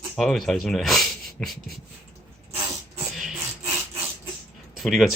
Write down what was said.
아유, 잘 주네. 둘이 같이.